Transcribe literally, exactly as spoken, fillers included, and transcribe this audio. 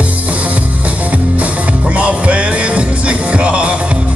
From my Fanny Dixie car.